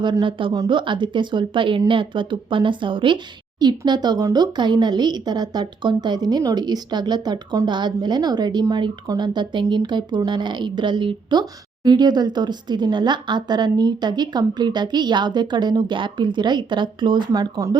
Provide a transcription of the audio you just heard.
ಕವರ್ನ ತಗೊಂಡು ಅದಕ್ಕೆ ಸ್ವಲ್ಪ ಎಣ್ಣೆ ಅಥವಾ ತುಪ್ಪನ ಸವರಿ ಹಿಟ್ಟನ್ನ ತಗೊಂಡು ಕೈನಲ್ಲಿ ಈ ಥರ ತಟ್ಕೊತಾ ಇದ್ದೀನಿ. ನೋಡಿ, ಇಷ್ಟಾಗಲ ತಟ್ಕೊಂಡು ಆದಮೇಲೆ ನಾವು ರೆಡಿ ಮಾಡಿ ಇಟ್ಕೊಂಡಂಥ ತೆಂಗಿನಕಾಯಿ ಪೂರ್ಣನ ಇದರಲ್ಲಿ ಇಟ್ಟು ವಿಡಿಯೋದಲ್ಲಿ ತೋರಿಸ್ತಿದ್ದೀನಲ್ಲ ಆ ಥರ ನೀಟಾಗಿ ಕಂಪ್ಲೀಟಾಗಿ ಯಾವುದೇ ಕಡೆನೂ ಗ್ಯಾಪ್ ಇಲ್ದಿರ ಈ ಥರ ಕ್ಲೋಸ್ ಮಾಡಿಕೊಂಡು.